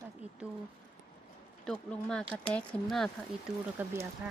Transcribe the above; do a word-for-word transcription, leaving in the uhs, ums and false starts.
ผักอีตู ตกลงมากระแตกขึ้นมาผักอีตูแล้วก็เบียร์ผัก.